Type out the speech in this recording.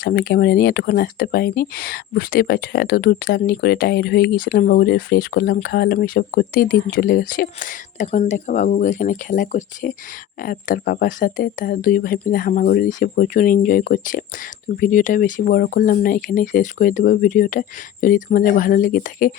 সামনে ক্যামেরা নিয়ে এতক্ষণ আসতে পারিনি। বুঝতেই পারছো এত দূর জার্নি করে টায়ার্ড হয়ে গিয়েছিলাম, বাবুদের ফ্রেশ করলাম, খাওয়ালাম, এসব করতেই দিন চলে গেছে। এখন দেখো বাবু এখানে খেলা করছে আর তার বাবার সাথে তার দুই ভাই মিলে হামাগুড়ি দিচ্ছে, প্রচুর এনজয় করছে। তো ভিডিওটা বেশি বড় করলাম না, এখানেই শেষ করে দেবো ভিডিওটা। যদি তোমাদের ভালো লেগে থাকে।